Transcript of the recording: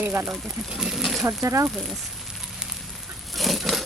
গেল, দেখুন ঝরঝরাও হয়ে গেছে।